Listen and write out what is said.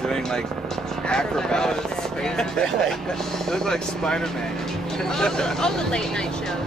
Doing like acrobats. They look like Spider-Man. Oh, the late night shows.